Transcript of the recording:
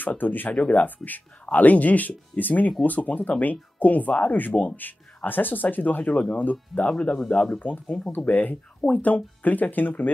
Fatores radiográficos. Além disso, esse minicurso conta também com vários bônus. Acesse o site do Radiologando, www.com.br, ou então clique aqui no primeiro